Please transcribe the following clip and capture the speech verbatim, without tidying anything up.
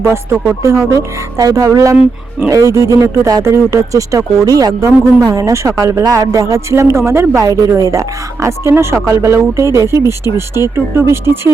অভ্যস্ত করতে হবে। তাই ভাবলাম এই দুই দিন একটু তাড়াতাড়ি ওঠার চেষ্টা করি, একদম ঘুম ভাঙে না সকালবেলা। আর দেখাচ্ছিলাম তোমাদের বাইরের ওয়েদার। আজকে না সকালবেলা উঠেই দেখি বৃষ্টি বৃষ্টি, একটু একটু বৃষ্টি ছিল।